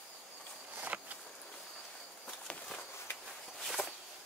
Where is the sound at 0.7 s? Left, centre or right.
Right.